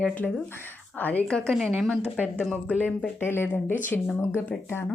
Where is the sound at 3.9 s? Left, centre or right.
Left.